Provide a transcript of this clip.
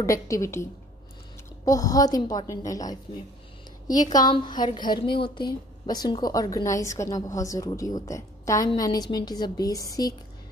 Productivity बहुत important है life में। ये काम हर घर में होते हैं, बस उनको ऑर्गेनाइज करना बहुत ज़रूरी होता है। Time management is a basic।